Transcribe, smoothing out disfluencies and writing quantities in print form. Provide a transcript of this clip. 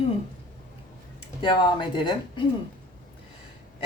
Devam edelim.